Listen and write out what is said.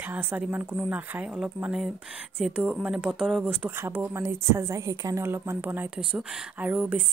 আচাৰ ইমান কোনো নাখায়, অলপ মানে যিহেতু মানে বতৰৰ বস্তু খাব মানে ইচ্ছা যায়, সেইকাৰণে অলপমান বনাই থৈছোঁ। আৰু বেছি।